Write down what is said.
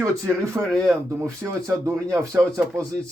Оці референдуми, всі оця дурня, вся оця позиція.